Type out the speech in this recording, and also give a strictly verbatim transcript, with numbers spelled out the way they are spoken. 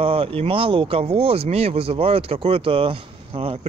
И мало у кого змеи вызывают какое-то